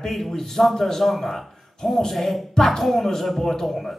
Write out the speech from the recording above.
Bet evit Santez Anna, honnezh eo patronez ar Bretoned.